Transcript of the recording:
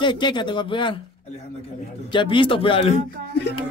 ¿Qué te voy a pegar? Alejandra, ¿qué has visto? ¿Qué has visto, pues, Ale?